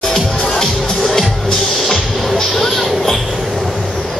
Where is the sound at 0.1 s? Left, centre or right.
Left.